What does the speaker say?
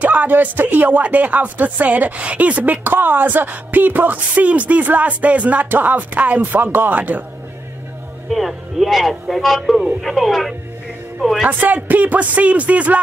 Others to hear what they have to say is because people seems these last days not to have time for God. Yes, that's true. I said people seems these last